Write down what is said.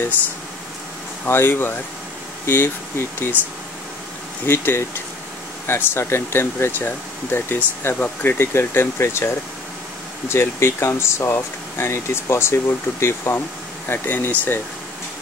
However, if it is heated at certain temperature, that is above critical temperature, gel becomes soft and it is possible to deform at any shape.